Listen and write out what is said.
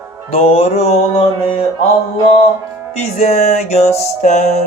Doğru olanı Allah bize göster.